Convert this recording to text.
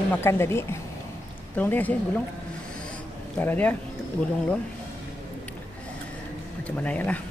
Makan tadi. Tolong dia sini gulung. Cara dia gulung dulu. Macam mana ya lah.